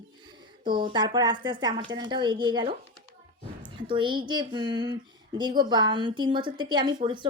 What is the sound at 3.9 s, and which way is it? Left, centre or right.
Speech, centre.